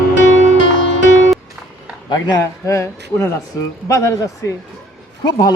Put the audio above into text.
ভাগনা। হ্যাঁ। কোথায় যাচ্ছ? বাজারে যাচ্ছি। খুব ভালো।